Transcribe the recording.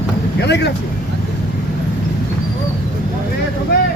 या ना इकडे.